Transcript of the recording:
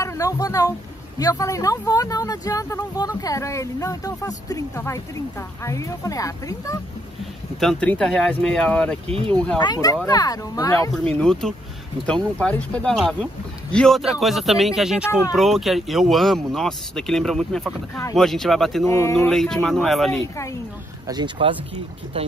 Não vou não. E eu falei, não vou não, não adianta, não vou, não quero. Aí ele, não, então eu faço 30, vai, 30. Aí eu falei, ah, 30? Então R$ 30 meia hora aqui, R$ 1 por hora, caro, R$ 1 por minuto. Então não pare de pedalar, viu? E outra coisa também que a gente comprou, que eu amo, nossa, isso daqui lembra muito minha faculdade. Bom, a gente vai bater no Lady Manuela ali. Cainho. A gente quase que tá indo.